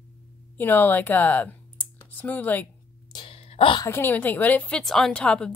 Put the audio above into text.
You know, like a smooth, like, oh, I can't even think, but it fits on top of.